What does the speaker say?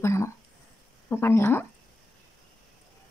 பண்ணணும். இப்போ பண்ணலாம்.